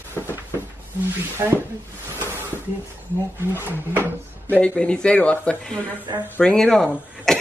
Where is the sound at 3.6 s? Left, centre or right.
Right.